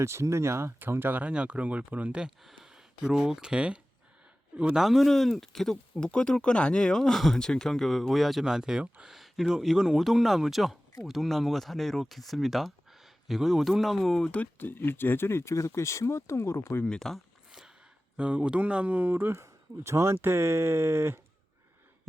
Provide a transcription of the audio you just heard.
짓느냐, 경작을 하냐 그런 걸 보는데, 이렇게 요 나무는 계속 묶어둘 건 아니에요. 지금 경계 오해하지 마세요. 이건 오동나무죠. 오동나무가 산에 이렇게 있습니다. 이거 오동나무도 예전에 이쪽에서 꽤 심었던 거로 보입니다. 오동나무를 저한테.